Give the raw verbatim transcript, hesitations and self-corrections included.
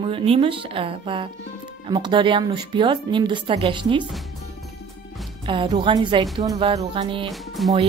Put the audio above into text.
نیمش و مقداری هم نوش پیاز، نیم دسته گشنیز، روغن زیتون و روغن مایع.